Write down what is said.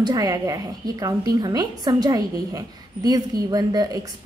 समझाया गया है, ये काउंटिंग हमें समझाई गई है। This given the.